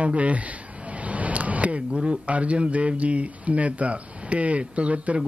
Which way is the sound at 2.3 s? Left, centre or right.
Right.